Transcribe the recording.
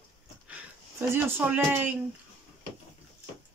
Fazia um solinho.